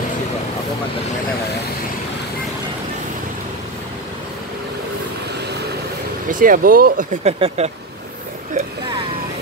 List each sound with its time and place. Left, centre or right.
6.2 s speech: right